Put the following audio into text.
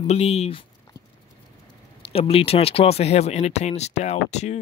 I believe Terence Crawford have an entertaining style too.